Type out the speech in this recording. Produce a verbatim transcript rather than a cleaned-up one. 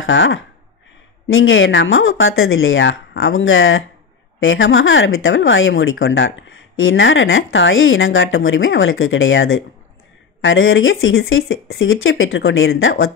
ஆஹா, நீங்கள் என் அம்மாவை பார்த்தது இல்லையா? அவங்க வேகமாக ஆரம்பித்தவள் வாயை மூடிக்கொண்டாள். இன்னாரென தாயை இனங்காட்டும் உரிமை அவளுக்கு கிடையாது. அருகருகே சிகிச்சை சிகிச்சை பெற்றுக்கொண்டிருந்த.